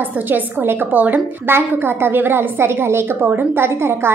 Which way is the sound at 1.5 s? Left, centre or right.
Right.